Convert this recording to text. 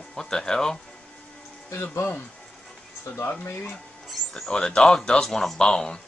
What the hell? There's a bone. The dog, maybe? Oh, the dog does want a bone.